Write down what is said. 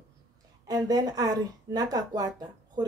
And then a re nna ka kwata gore.